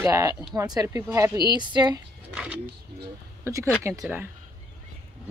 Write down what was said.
Got, want to tell the people happy Easter? Happy Easter. What you cooking today?